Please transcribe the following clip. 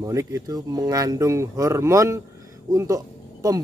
Itu mengandung hormon untuk.